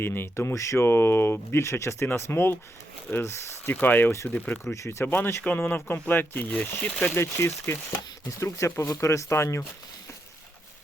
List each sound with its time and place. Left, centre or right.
0.0 s speech: left
4.6 s speech: left